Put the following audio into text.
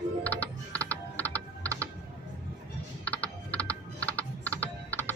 (no speech)